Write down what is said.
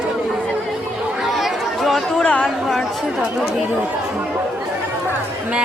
যত রাত বাড়ছে তত ভিড় হচ্ছে।